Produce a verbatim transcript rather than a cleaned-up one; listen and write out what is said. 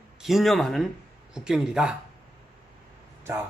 기념하는 국경일이다. 자.